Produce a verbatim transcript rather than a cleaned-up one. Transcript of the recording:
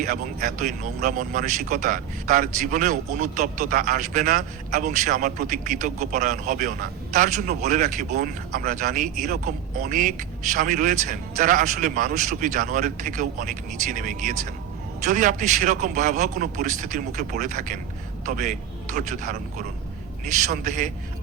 এবং এতই নোংরা মন মানসিকতার, তার জীবনেও অনুতপ্ততা আসবে না এবং সে আমার প্রতি কৃতজ্ঞ পরায়ণ হবেও না। তার জন্য বলে রাখি বোন, আমরা জানি এরকম অনেক স্বামী রয়েছেন যারা আসলে মানুষরূপী জানোয়ারের থেকেও অনেক নিচে নেমে গিয়েছেন। যদি আপনি সেরকম ভয়াবহ কোনো পরিস্থিতির মুখে পড়ে থাকেন, তবে ধৈর্য ধারণ করুন। নিঃসন্দেহে।